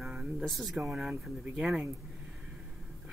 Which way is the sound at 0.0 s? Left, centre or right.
Centre.